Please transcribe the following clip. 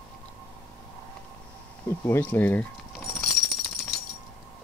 Good boy, Slater.